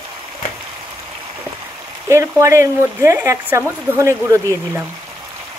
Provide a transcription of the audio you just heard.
এরপর এর মধ্যে 1 চামচ ধনে গুঁড়ো দিয়ে দিলাম।